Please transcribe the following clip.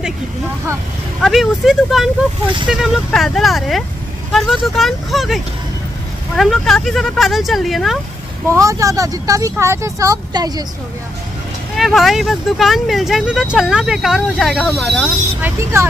देखी थी। हाँ। अभी उसी दुकान को खोजते हुए हम लोग पैदल आ रहे हैं और वो दुकान खो गई और हम लोग काफी ज्यादा पैदल चल रही है ना, बहुत ज्यादा, जितना भी खाए थे सब डाइजेस्ट हो गया। अरे भाई बस दुकान मिल जाए तो चलना बेकार हो जाएगा हमारा। I think.